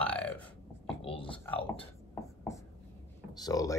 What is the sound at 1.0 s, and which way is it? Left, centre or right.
Speech, centre.